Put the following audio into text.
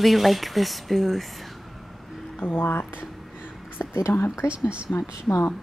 Really like this booth a lot. Looks like they don't have Christmas much. Well,